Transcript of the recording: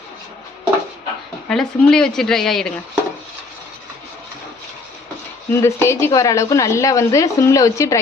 நல்லா சிம்லேயே வச்சு ட்ரை ஆகிடுங்க. இந்த ஸ்டேஜுக்கு வர அளவுக்கு நல்லா வந்து சிம்மில் வச்சு ட்ரை.